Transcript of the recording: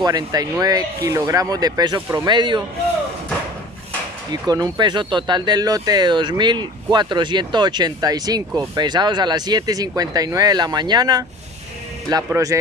49 kilogramos de peso promedio y con un peso total del lote de 2.485, pesados a las 7:59 de la mañana. La procedencia.